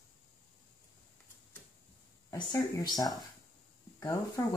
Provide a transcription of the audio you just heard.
Assert yourself. Go for